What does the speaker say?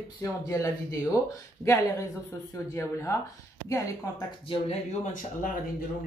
Description ديال la vidéo، كاع les réseaux sociaux ديالها، كاع les contacts ديالها. اليوم ان شاء الله غادي نديرهم.